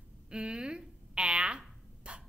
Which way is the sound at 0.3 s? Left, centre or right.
Centre.